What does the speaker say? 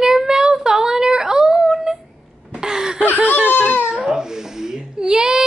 In her mouth all on her own. Good job, Lizzie. Yay!